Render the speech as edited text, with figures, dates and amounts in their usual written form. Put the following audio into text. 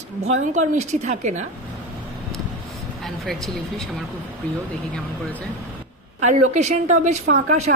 ভয়ঙ্কর মিষ্টি থাকে না। Pan fried chilli fish আমার খুব প্রিয়, দেখি কেমন করেছে। আর লোকেশনটাও বেশ ফাঁকা।